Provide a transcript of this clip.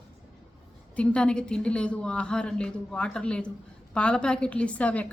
తినటానికి తిండి లేదు, ఆహారం లేదు, వాటర్ లేదు. పాల ప్యాకెట్లు ఇస్తే అవి.